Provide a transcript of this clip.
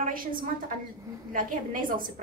Generations مالته نلاقيها بال nasal spray.